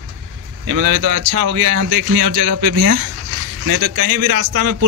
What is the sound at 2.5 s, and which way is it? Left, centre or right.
A man's voice, right.